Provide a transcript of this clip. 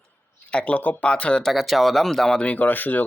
1,05,000 টাকা চাওয়া দাম, দামাদামি করার সুযোগ।